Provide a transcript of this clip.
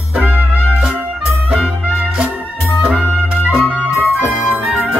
(no speech)